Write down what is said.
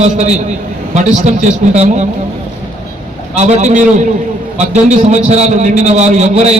వ్యవస్థని పటిష్టం చేసుకుంటాము. కాబట్టి మీరు 18 సంవత్సరాలు నిండిన వారు ఎవరైనా.